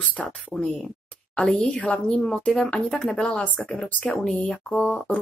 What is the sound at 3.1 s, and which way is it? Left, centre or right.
Speech, centre.